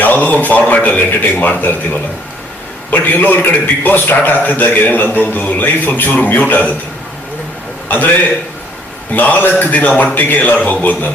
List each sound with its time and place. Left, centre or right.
0.0 s a man's voice: left
7.9 s a man's voice: left
9.1 s a man's voice: left